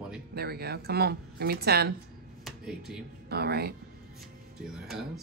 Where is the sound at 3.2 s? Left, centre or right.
Right.